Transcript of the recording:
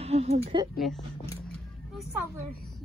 Oh, goodness. It's over.